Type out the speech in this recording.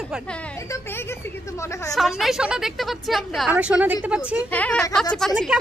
হ্যাঁ, এই তো পেয়ে গেছি কিন্তু মনে হয়। সামনেই সোনা দেখতে পাচ্ছি আমরা। আমরা সোনা দেখতে পাচ্ছি। হ্যাঁ, পাচ্ছি পাচ্ছি।